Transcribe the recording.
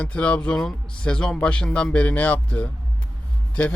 Trabzon'un sezon başından beri ne yaptığı,